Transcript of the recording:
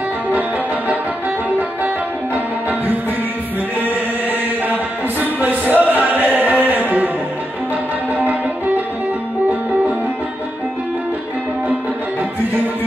جبتني الفليلة وشم الشوق عليكم. انت جبت.